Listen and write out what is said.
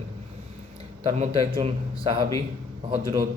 তার মধ্যে একজন সাহাবী হযরত।